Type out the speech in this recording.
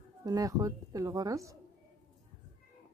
بناخد الغرز.